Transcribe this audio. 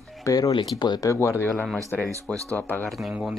Pero el equipo de Pep Guardiola no estaría dispuesto a pagar ningún